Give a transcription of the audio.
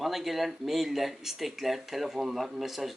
Bana gelen mailler, istekler, telefonlar, mesajlar.